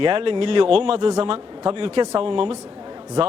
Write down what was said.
Yerli milli olmadığı zaman tabii ülke savunmamız.